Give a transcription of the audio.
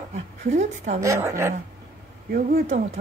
あ、フルーツ食べようかな。ヨーグルトも。